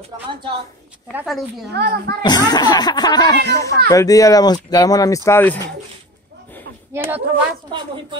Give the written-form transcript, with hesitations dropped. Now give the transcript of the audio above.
Otra mancha. Fue el día de la amistad, dice. Y el otro vaso.